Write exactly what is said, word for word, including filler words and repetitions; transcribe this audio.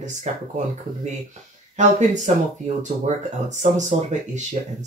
This Capricorn could be helping some of you to work out some sort of an issue and